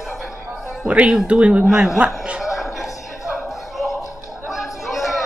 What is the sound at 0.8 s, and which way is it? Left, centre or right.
A woman's voice, right.